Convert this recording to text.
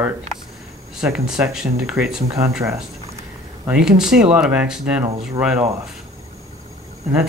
Second section to create some contrast. Now you can see a lot of accidentals right off, and that's